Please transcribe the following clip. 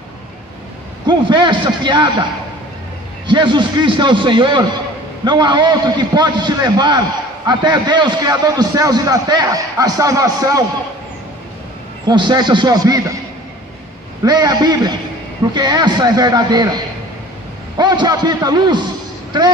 Conversa fiada. Jesus Cristo é o Senhor. Não há outro que pode te levar até Deus, Criador dos céus e da terra, a salvação. Conserte a sua vida. Leia a Bíblia, porque essa é verdadeira. Onde habita a luz,